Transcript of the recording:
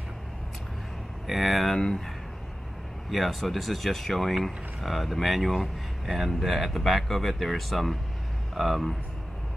And yeah, so this is just showing the manual, and at the back of it there is some